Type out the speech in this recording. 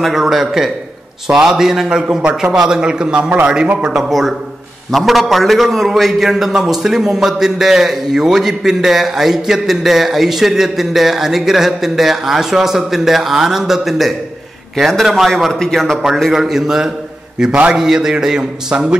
സംഘടനകളുടെയൊക്കെ സ്വാധീനങ്ങൾക്കും പക്ഷപാതങ്ങൾക്കും നമ്മൾ അടിമപ്പെട്ടപ്പോൾ നമ്മുടെ പള്ളികൾ നിർവഹിക്കേണ്ടുന്ന മുസ്ലിം ഉമ്മത്തിന്റെ യോജിപ്പിന്റെ, ഐക്യത്തിന്റെ, ഐശ്വര്യത്തിന്റെ, അനുഗ്രഹത്തിന്റെ, ആശ്വാസത്തിന്റെ, ആനന്ദത്തിന്റെ കേന്ദ്രമായി വർത്തിക്കേണ്ട പള്ളികൾ ഇന്ന് വിഭാഗീയതയുടെയും.